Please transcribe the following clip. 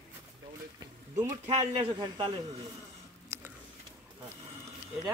দুমুট খেয়াল এসো খালি তাহলে হবে। হ্যাঁ, এটা।